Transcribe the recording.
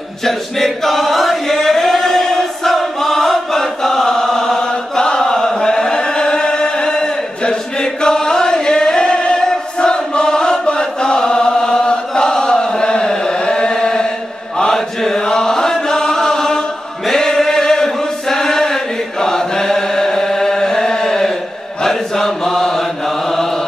जश्न का ये समा बताता है, जश्न का ये समा बताता है, आज आना मेरे हुसैन का है, हर ज़माना।